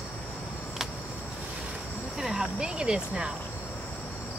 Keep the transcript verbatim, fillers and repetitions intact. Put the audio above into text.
Look at it, how big it is now.